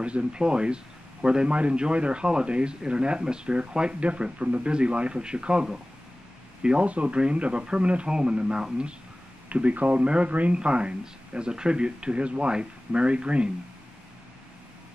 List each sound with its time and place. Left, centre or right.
0.0 s speech: right
6.9 s speech: right
9.5 s speech: right